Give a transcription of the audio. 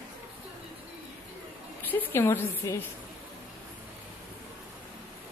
Wszystkie możesz zjeść.